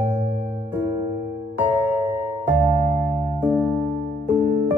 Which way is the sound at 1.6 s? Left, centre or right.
Centre.